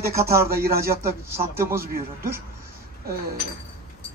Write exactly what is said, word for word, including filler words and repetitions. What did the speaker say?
Katar'da ihracatta sattığımız bir üründür. Ee,